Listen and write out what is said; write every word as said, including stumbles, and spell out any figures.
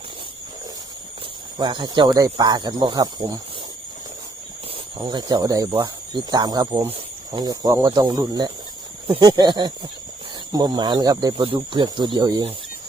ว่าข้าเจ้าได้ปลากันบ่ครับผม ของข้าเจ้าได้บ่ติดตามครับผม ของเจ้าของก็ต้องลุ้นแหละ บ่หมานครับได้ปลาดุกเผือกตัวเดียวเอง